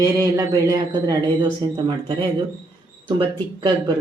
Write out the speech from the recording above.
ಬೇರೆ ಎಲ್ಲ ಬೇಳೆ ಹಾಕಿದ್ರೆ ಅಡೆ ದೋಸೆ ಅಂತ ಮಾಡ್ತಾರೆ, ಅದು ತುಂಬ ತಿಕ್ಕಾಗಿ ಬರುತ್ತೆ.